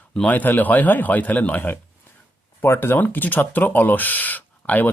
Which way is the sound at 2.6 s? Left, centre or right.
Left.